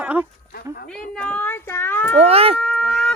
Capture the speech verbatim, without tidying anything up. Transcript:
เอา นี่น้อยจ้า โอ้ย